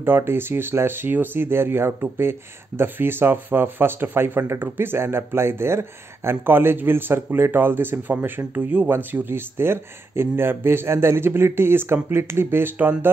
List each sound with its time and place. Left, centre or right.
0.0 s speech: right